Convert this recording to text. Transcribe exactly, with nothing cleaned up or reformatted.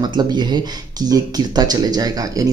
मतलब ये है कि ये गिरता चले जाएगा, यानी।